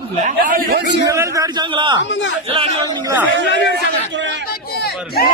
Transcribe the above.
எல்லாரும் அடிச்சாங்களா? எல்லாம் அடி வாங்குனீங்களா?